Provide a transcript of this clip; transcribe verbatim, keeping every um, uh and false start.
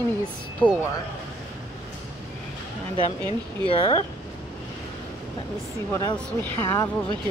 Store. And I'm in here. Let me see what else we have over here.